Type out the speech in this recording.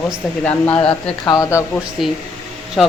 অবস্থা কি, রান্না রাত্রে খাওয়া দাওয়া করছি সব।